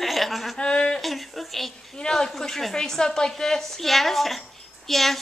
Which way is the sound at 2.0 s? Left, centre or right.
Centre.